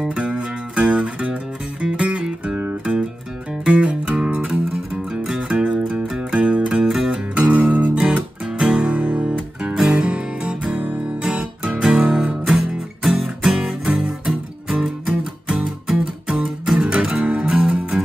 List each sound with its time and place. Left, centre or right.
0.0 s music: right
8.5 s guitar: centre
9.6 s music: centre